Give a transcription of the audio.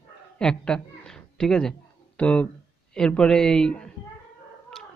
একটা, ঠিক আছে। তো এরপরে এই।